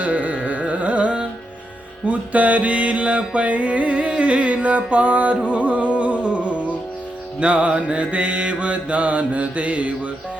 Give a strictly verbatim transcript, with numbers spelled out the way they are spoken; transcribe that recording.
उतरील पैल Paru. Dnyandev Dnyandev.